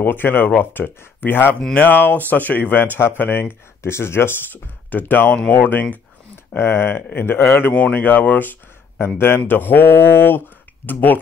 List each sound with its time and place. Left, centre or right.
0.0 s speech: left
1.6 s speech: centre
1.9 s speech: left
6.5 s speech: left
7.7 s speech: left